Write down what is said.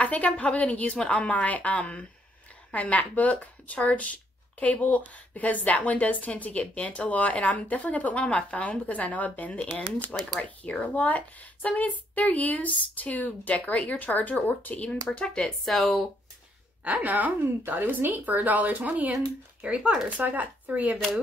I think I'm probably going to use one on my MacBook charge cable because that one does tend to get bent a lot, and I'm definitely gonna put one on my phone because I know I bend the end like right here a lot. So I mean, they're used to decorate your charger or to even protect it. So I don't know, I thought it was neat for $1.20 in Harry Potter. So I got three of those.